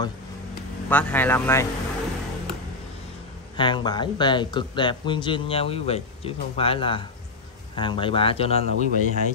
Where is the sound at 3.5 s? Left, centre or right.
Centre.